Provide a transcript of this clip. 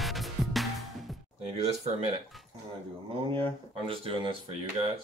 Then you do this for a minute. I'm going to do ammonia. I'm just doing this for you guys.